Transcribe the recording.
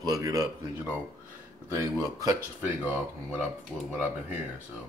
Plug it up because, you know, the thing will cut your finger off from what I've been hearing. So.